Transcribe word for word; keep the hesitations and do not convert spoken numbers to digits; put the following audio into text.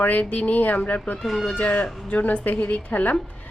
পরের দিনই আমরা প্রথম রোজার জন্য সেহেরি খেলাম।